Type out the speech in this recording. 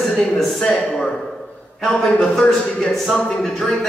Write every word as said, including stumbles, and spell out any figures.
Visiting the sick or helping the thirsty get something to drink.